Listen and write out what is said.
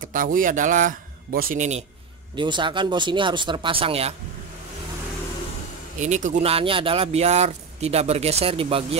Ketahui adalah bosin ini. Diusahakan bos ini harus terpasang ya. Ini kegunaannya adalah biar tidak bergeser di bagian.